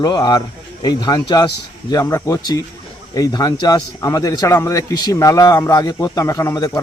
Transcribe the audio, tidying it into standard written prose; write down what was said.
আর এই ধান চাষ যে আমরা করছি, এই ধান চাষ আমাদের, এছাড়া আমাদের কৃষি মেলা আমরা আগে করতাম, এখন আমাদের করা।